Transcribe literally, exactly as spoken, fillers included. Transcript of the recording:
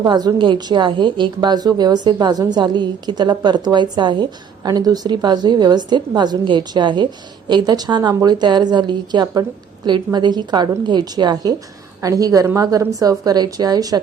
भाजून घ्यायची आहे. एक बाजू व्यवस्थित भाजून झाली की त्याला परतवायचं आहे आणि दुसरी बाजूही व्यवस्थित भाजून घ्यायची आहे. एकदा छान आंबोळी तयार झाली की आपण प्लेटमध्ये ही काढून घ्यायची आहे आणि ही गरमागरम सर्व करायची आहे.